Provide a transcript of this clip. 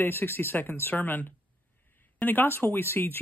Today's 60-second sermon. In the Gospel, we see